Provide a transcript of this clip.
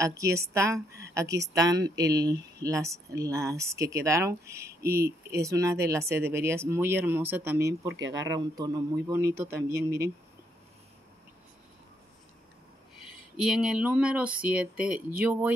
Aquí está, aquí están las que quedaron, y es una de las Sedeverias muy hermosa también porque agarra un tono muy bonito también, miren. Y en el número 7 yo voy